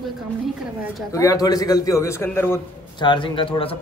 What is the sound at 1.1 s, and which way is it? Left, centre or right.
A man's voice, centre.